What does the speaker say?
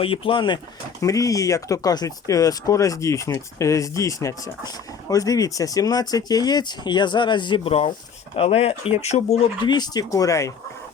Мої плани, мрії, як то кажуть, скоро здійсняться. Ось дивіться, 17 яєць я зараз зібрав. Але якщо було б 200 курей,